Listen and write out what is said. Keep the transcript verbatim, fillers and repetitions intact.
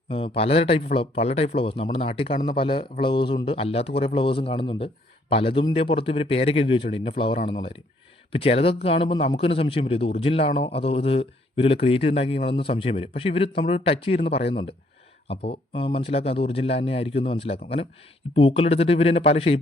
പല ടൈപ്പ് ഫ്ലവ പല type flowers നമ്മുടെ നാട്ടിൽ കാണുന്ന പല ഫ്ലവേഴ്സും ഉണ്ട്, അല്ലാത്ത കുറേ ഫ്ലവേഴ്സും കാണുന്നുണ്ട്. പലതിന്റെ പുറത്ത് ഇവർ പേരൊക്കെ എഴുതി വെച്ചിട്ടുണ്ട് ഇന്ന ഫ്ലവർ ആണെന്നുള്ള കാര്യം. ഇപ്പോൾ ചിലതൊക്കെ കാണുമ്പോൾ നമുക്ക് തന്നെ സംശയം വരും, ഇത് ഒറിജിനലാണോ അതോ ഇത് ഇവരിൽ ക്രിയേറ്റ് ഉണ്ടാക്കിയാണെന്ന് സംശയം വരും. പക്ഷേ ഇവർ നമ്മൾ ടച്ച് ചെയ്തിരുന്ന് പറയുന്നുണ്ട്. അപ്പോൾ മനസ്സിലാക്കാം അത് ഒറിജിനൽ തന്നെ ആയിരിക്കും എന്ന് മനസ്സിലാക്കാം. കാരണം ഈ പൂക്കളെടുത്തിട്ട് ഇവർ തന്നെ പല ഷേപ്പ്.